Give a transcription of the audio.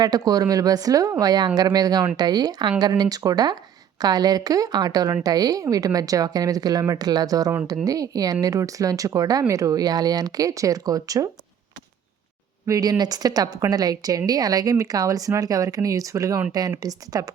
కోరుమిల్లి బస్సులు వయా అంగర మీదుగా ఉంటాయి. అంగర నుంచి కూడా కాలేరుకి ఆటోలు ఉంటాయి. వీటి మధ్య ఒక 8 కిలోమీటర్ల దూరం ఉంటుంది. ఈ అన్ని రూట్స్లోంచి కూడా మీరు ఈ ఆలయానికి చేరుకోవచ్చు. వీడియో నచ్చితే తప్పకుండా లైక్ చేయండి. అలాగే మీకు కావాల్సిన వాళ్ళకి ఎవరికైనా యూస్ఫుల్గా ఉంటాయనిపిస్తే తప్పకుండా.